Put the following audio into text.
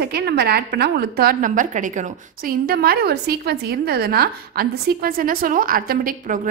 Second number add பண்ணால் உங்களுக்கு third number கிடைக்கணும். ஸோ இந்த மாதிரி ஒரு சீக்வன்ஸ் இருந்ததுன்னா அந்த சீக்வன்ஸ் என்ன சொல்லுவோம்? அர்த்தமெட்டிக்.